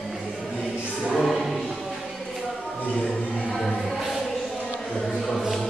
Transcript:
Di Secondi degli.